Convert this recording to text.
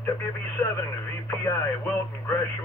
WB7 VPI, Wilton, Gresham.